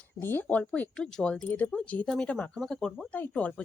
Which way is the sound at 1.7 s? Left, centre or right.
Centre.